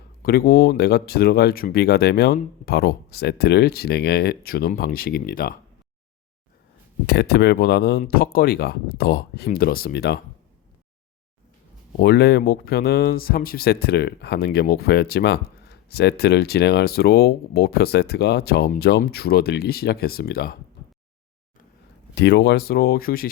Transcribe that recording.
그리고 내가 들어갈 준비가 되면 바로 세트를 진행해 주는 방식입니다. 케틀벨보다는 턱걸이가 더 힘들었습니다. 원래의 목표는 30세트를 하는 게 목표였지만 세트를 진행할수록 목표 세트가 점점 줄어들기 시작했습니다. 뒤로 갈수록 휴식